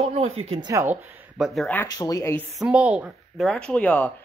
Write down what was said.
Don't know if you can tell, but they're actually a